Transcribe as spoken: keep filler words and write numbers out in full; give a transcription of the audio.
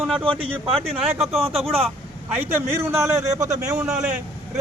ఉన్నటువంటి ఈ పార్టీ నాయకత్వం అంతా కూడా అయితే మీరు ఉండాలి, లేకపోతే మేము ఉండాలి.